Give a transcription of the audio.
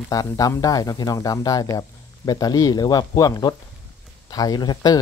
ตันดัมได้เนาะพี่น้อง ดัมได้แบบแบตเตอรี่ หรือว่าพ่วงรถไถรถแทรกเตอร์